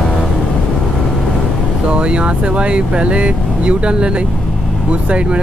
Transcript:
तो यहाँ से भाई पहले यू टर्न लेना, उस साइड मेरे।